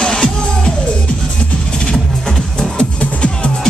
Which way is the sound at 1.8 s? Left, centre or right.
Centre.